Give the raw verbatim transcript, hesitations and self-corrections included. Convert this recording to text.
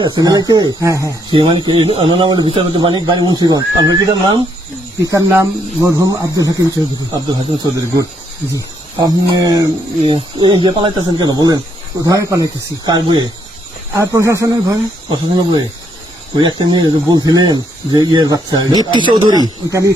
ছেলেকে হ্যাঁ হ্যাঁ। সে মানে কি ওনার নাম হলো বিচারপতি মানিক, বাড়ি মুন্সিগঞ্জ। আপনার কি তার নাম? পিতার নাম মরহুম আব্দুল হাকিম চৌধুরী। আব্দুল হাকিম চৌধুরী, গুড। জি। আপনি এ, এই যে পালাইতেছেন কেন বলেন? ভয়ে পালাইতেছি। কার বইয়ে? আর প্রশাসনের ভয়ে। প্রশাসনের বইয়ে। ওই একটা মেয়ে যে বলছিলেন যে ইয়ের বাচ্চা, দীপ্তি চৌধুরী। ওইটা আমি।